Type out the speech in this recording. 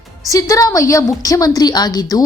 ಸಿದ್ದರಾಮಯ್ಯ ಮುಖ್ಯಮಂತ್ರಿ ಆಗಿದ್ದು.